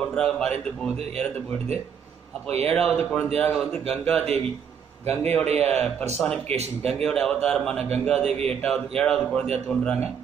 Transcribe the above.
ஒன்றாக மறைந்து போகுது, இறந்து போயிடுது. அப்போ ஏழாவது குழந்தையாக வந்து கங்காதேவி, கங்கையோடைய பர்சானிஃபிகேஷன், கங்கையோட அவதாரமான கங்காதேவி ஏழாவது குழந்தையாக தோன்றாங்க.